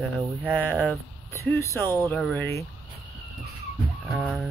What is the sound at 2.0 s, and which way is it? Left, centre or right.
Speech, centre.